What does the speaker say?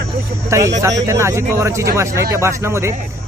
ताई, सातत्यानं अजित पवारांची जी भाषण आहे त्या भाषणामध्ये.